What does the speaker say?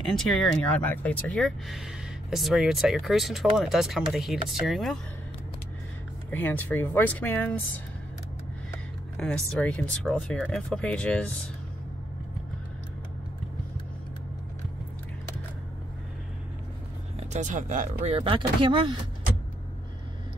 Interior and your automatic lights are here. This is where you would set your cruise control, and it does come with a heated steering wheel. Your hands-free voice commands. And this is where you can scroll through your info pages. It does have that rear backup camera.